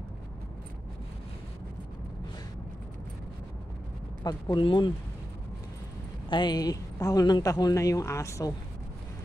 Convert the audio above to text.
Pag full moon ay tahol ng tahol na yung aso.